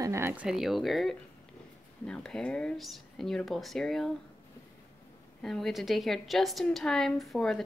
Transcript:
And Alex had yogurt. And now pears. And you had a bowl of cereal. And we'll get to daycare just in time for the